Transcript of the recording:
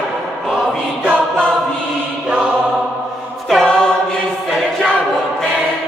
Powito, powito, w to miejsce leciało.